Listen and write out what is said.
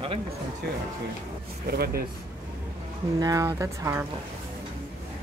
I like this one too, actually. What about this? No, that's horrible.